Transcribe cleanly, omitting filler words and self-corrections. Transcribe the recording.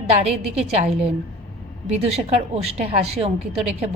দ্বারের দিকে চাইলেন। বিধুশেখর ওষ্ঠে হাসি অঙ্কিত রেখে।